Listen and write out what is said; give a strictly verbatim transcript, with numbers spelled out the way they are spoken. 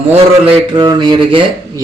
ಮೂರು ಲೀಟ್ರ್ ನೀರಿಗೆ.